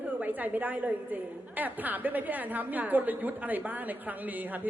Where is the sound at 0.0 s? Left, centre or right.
Right.